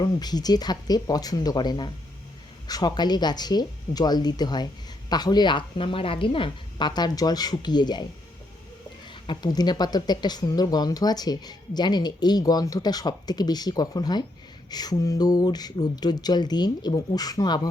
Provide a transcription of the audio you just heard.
ভিজে থাকতে পছন্দ করে না। সকালে গাছে জল দিতে হয়, তাহলে রাত নামার আগে না পাতার জল শুকিয়ে যায়। আর পুদিনা পাতার তো একটা সুন্দর গন্ধ আছে, জানেন? এই গন্ধটা সবথেকে বেশি কখন হয়? সুন্দর রৌদ্রোজ্জ্বল দিন এবং উষ্ণ আবহাওয়া।